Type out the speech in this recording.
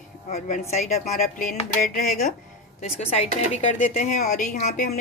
और one side हमारा plain bread रहेगा, तो इसको साइड में भी कर देते हैं। और यहाँ पे हमने